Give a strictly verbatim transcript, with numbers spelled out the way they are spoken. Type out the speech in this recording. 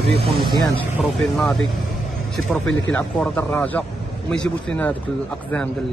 يكون مزيان، شي profil ناضي، شي profil اللي كيلعب كره دراجة، وما يجيبوش لينا هذوك الاقزام ديال.